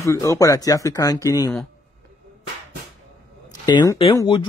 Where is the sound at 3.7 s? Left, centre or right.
Centre.